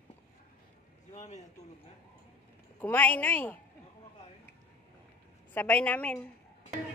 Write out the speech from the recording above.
Si Mami natulog na? Kumain ay. Sabay namin.